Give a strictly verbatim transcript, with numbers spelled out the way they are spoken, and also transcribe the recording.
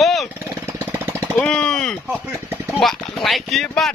អឺបាក់ខ្លាយគីបាត់។